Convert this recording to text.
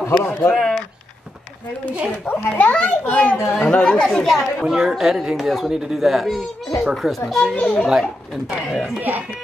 Hold on, what? Maybe we should have had it undone. I know this is, when you're editing this, we need to do that for Christmas. Like, in, yeah. Yeah.